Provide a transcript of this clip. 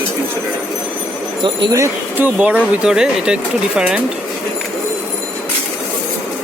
300 টাকা। তো এগুলি একটু বড়োর ভিতরে, এটা একটু ডিফারেন্ট।